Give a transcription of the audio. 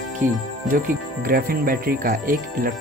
की, जो कि ग्रेफीन बैटरी का एक।